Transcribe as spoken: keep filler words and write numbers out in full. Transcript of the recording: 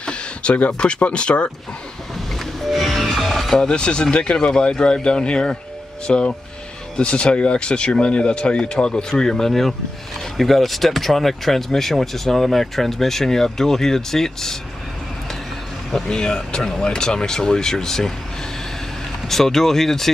So I've got push button start. Uh, this is indicative of iDrive down here. So this is how you access your menu. That's how you toggle through your menu. You've got a Steptronic transmission, which is an automatic transmission. You have dual heated seats. Let me uh, turn the lights on, makes it a little easier to see. So dual heated seats.